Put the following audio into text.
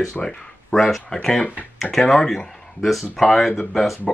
Like fresh. I can't argue. This is probably the best.